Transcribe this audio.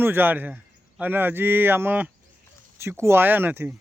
ઝાડ છે અને હજી આમાં ચીકુ આવ્યા નથી.